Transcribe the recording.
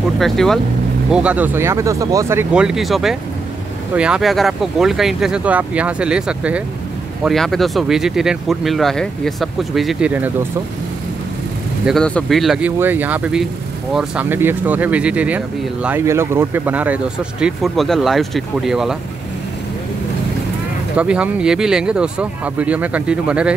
Food festival होगा दोस्तों। यहाँ पे दोस्तों बहुत सारी गोल्ड की शॉप है, तो यहाँ पे अगर आपको गोल्ड का इंटरेस्ट है तो आप यहाँ से ले सकते हैं। और यहाँ पे दोस्तों वेजिटेरियन फूड मिल रहा है, ये सब कुछ वेजिटेरियन है दोस्तों। देखो दोस्तों भीड़ लगी हुई है यहाँ पे भी, और सामने भी एक स्टोर है वेजिटेरियन। अभी लाइव ये लोग रोड पे बना रहे हैं दोस्तों, स्ट्रीट फूड बोलते हैं, live street food ये वाला। तो अभी हम ये भी लेंगे दोस्तों, आप वीडियो में कंटिन्यू बने रहे।